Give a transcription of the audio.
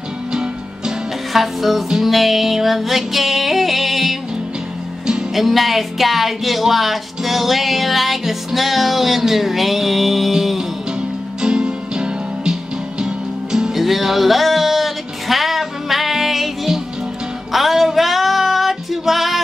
The hustle's the name of the game. And nice guys get washed away like the snow in the rain. There's been a lot of compromising on the road to